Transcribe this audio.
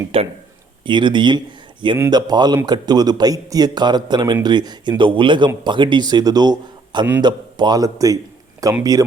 இறுதியில் எந்த பாலம் கட்டுவது பைத்தியக்காரத்தனம் என்று இந்த உலகம் பகடி செய்ததோ அந்த பாலத்தை கம்பீர.